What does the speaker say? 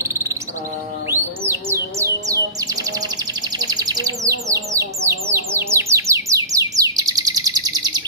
(no speech)